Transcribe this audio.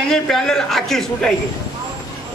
એની panel આખી છૂટાઈ ગઈ.